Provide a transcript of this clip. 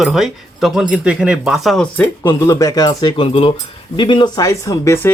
হয় তখন কিন্তু এখানে বাছা হচ্ছে কোনগুলো বেঁকা আছে, কোনগুলো বিভিন্ন সাইজ বেছে।